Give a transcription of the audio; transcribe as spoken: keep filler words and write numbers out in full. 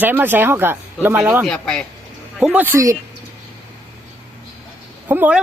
สมาใส่เฮาก็ระมัดระวัง เสียไป ผมบ่ฉีด ผมบอกเลย